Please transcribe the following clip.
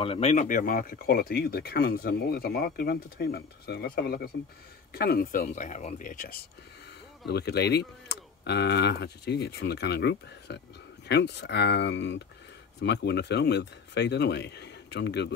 While it may not be a mark of quality, the Cannon symbol is a mark of entertainment. So let's have a look at some Cannon films I have on VHS. The Wicked Lady, as you see, it's from the Cannon Group, so it counts, and it's a Michael Winner film with Faye Dunaway, John Gielgud.